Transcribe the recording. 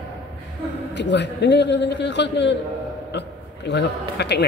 Cạnh ngoài, cạnh ngoài thôi, hai cạnh này.